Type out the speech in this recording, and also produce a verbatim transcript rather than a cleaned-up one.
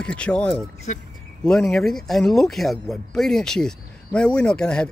Like a child, learning everything. And look how obedient she is. Mate, we're not going to have